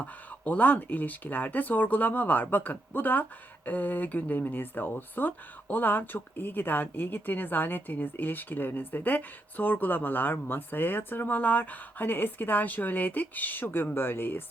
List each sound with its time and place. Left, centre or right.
0.0 s speech: left